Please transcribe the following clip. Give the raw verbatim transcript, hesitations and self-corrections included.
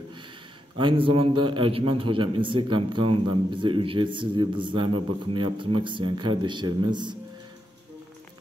Aynı zamanda Ercüment Hocam Instagram kanalından bize ücretsiz yıldızname bakımı yaptırmak isteyen kardeşlerimiz